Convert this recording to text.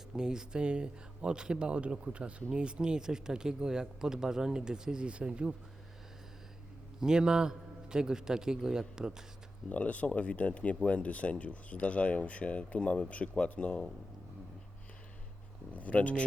Nie istnieje chyba od roku czasu. Nie istnieje coś takiego jak podważanie decyzji sędziów. Nie ma czegoś takiego jak protest. No ale są ewidentnie błędy sędziów. Zdarzają się. Tu mamy przykład, no wręcz.